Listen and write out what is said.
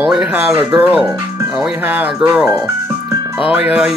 Only had a girl. Only had a girl. Oh yeah.